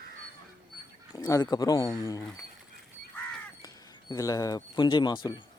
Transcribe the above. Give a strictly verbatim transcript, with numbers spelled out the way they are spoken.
அதுக்கப்புறம் இதில் புஞ்சை மாசூல்.